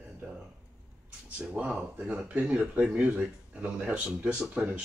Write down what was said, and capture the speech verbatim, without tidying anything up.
And uh, say, wow, they're gonna pay me to play music, and I'm gonna have some discipline and